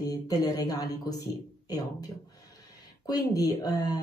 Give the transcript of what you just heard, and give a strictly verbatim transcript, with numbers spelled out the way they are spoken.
Te le regali così, è ovvio. Quindi eh,